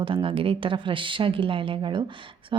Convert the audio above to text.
ಹೋದಂಗಾಗಿದೆ. ಈ ಥರ ಫ್ರೆಶ್ ಆಗಿಲ್ಲ ಎಲೆಗಳು. ಸೊ.